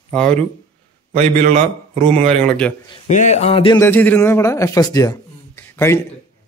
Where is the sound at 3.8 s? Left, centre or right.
Centre.